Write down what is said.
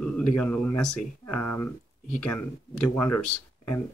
Lionel Messi. He can do wonders. And